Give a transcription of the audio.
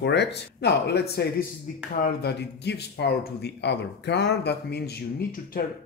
Correct? Now, let's say this is the card that it gives power to the other card. That means you need to turn